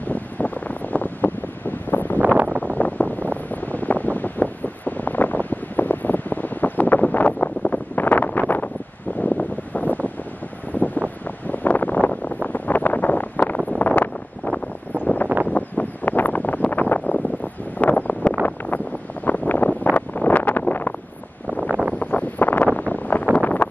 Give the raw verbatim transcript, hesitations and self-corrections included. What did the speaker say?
(no speech)